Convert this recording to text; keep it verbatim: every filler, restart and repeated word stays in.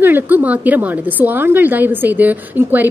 ஆண்களுக்கு மாத்திரமானது. ஸோ ஆண்கள் தயவு செய்து இன்கொயரி.